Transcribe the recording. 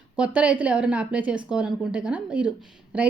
కొత్త రైతులు ఎవరైనా అప్లై చేసుకోవాలనుకుంటే కనుక మీరు.